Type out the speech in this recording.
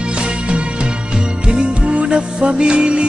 Que ninguna familia.